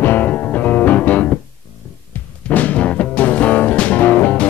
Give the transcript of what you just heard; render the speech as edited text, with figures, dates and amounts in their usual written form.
(no speech)